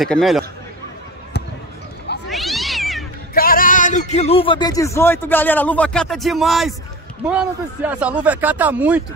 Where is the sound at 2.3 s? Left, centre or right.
Centre.